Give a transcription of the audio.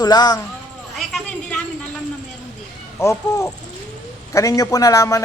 Lang. Ay, kasi hindi namin alam na meron dito. Opo. Kaninyo po nalaman?